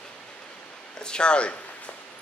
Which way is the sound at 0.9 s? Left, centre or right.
Left.